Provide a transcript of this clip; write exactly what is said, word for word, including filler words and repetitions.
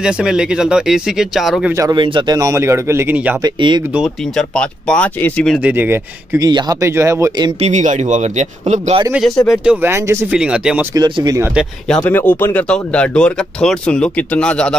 जैसे मैं लेके चलता हूँ, एसी के चारों के चारों वेंट्स आते हैं नॉर्मली गाड़ियों के, लेकिन यहाँ पे एक दो तीन चार पाँच पाँच एसी वेंट्स दे दिए गए, क्योंकि यहाँ पे जो है वो एमपीवी गाड़ी हुआ करती है। मतलब गाड़ी में जैसे बैठते हो वैन जैसी फीलिंग आती है, मस्कुलर सी फीलिंग आती है। यहाँ पे मैं ओपन करता हूँ डोर का थर्ड सुन लो कितना ज़्यादा।